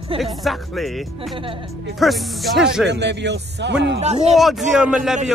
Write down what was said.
Exactly. Precision. Wingardium Leviosa. Wingardium.